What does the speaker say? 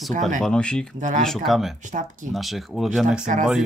Super bonusik i Dolarka, szukamy sztabki. naszych ulubionych symboli. Sztabka razy.